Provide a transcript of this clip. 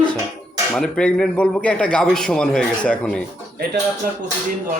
আচ্ছা, মানে প্রেগনেন্ট বলবো কি একটা গাভীর সমান হয়ে গেছে এখনই। এটা আপনার প্রতিদিন।